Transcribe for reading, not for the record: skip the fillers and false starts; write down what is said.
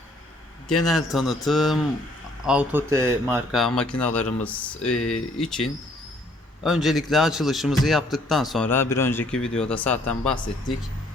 Genel tanıtım Autote marka makinalarımız için öncelikle açılışımızı yaptıktan sonra bir önceki videoda zaten bahsettik.